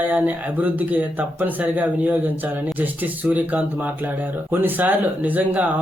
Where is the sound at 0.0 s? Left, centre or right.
Right.